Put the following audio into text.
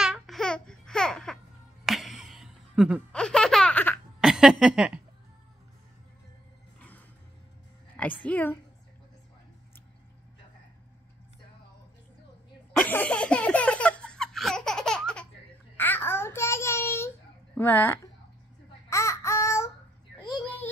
I see you. Uh-oh, Daddy. What? Uh-oh.